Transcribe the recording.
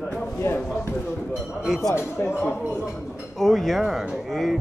Yeah. It's quite expensive. Oh yeah.